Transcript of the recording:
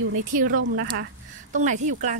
อยู่ในที่ร่มนะคะ ตรงไหนที่อยู่กลาง